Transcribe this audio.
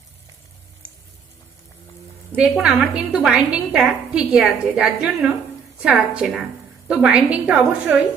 দেখুন আমার কিন্তু বাইন্ডিংটা ঠিকই আছে, যার জন্য ছাড়াচ্ছে না। তো বাইন্ডিংটা অবশ্যই।